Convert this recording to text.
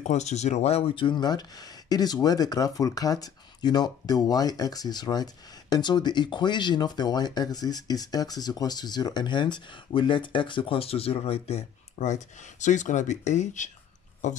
Equals to 0. Why are we doing that? It is where the graph will cut, the y-axis, right? And so the equation of the y-axis is x is equals to 0, and hence we let x equals to 0 right there, right? So it's going to be h of